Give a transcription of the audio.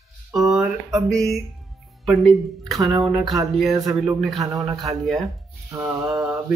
और अभी पंडित खाना वाना खा लिया है, सभी लोग ने खाना वाना खा लिया है। अभी।